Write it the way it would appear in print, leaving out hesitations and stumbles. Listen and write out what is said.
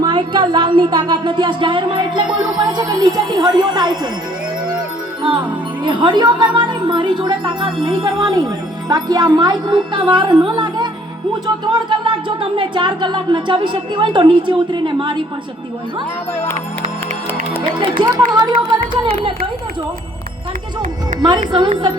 માયકા લાલની તાકાત નથી. આ જાહેરમાં એટલે બોલવું પડે છે કે નીચેથી હળિયો થાય છે. હા, એ હળિયો કરવાની મારી જોડે તાકાત નહીં કરવાની. બાકી આ માઇક મૂકતા વાર ન લાગે. હું જો 3 કલાક, જો તમને 4 કલાક નચાવી શકતી હોય ને, તો નીચે ઉતરીને મારી પણ શકતી હોય. હા, એટલે જે પણ હળિયો કરે છે ને એમને કહી દેજો, કારણ કે જો મારી સહન શક્તિ.